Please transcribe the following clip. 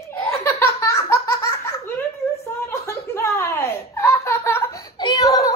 What have you sat on that? Ew.